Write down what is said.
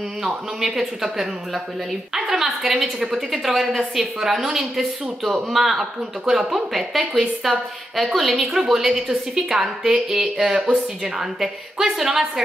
No, non mi è piaciuta per nulla quella lì. Altra maschera invece che potete trovare da Sephora, non in tessuto ma appunto con la pompetta, è questa con le microbolle detossificante e ossigenante. Questa è una maschera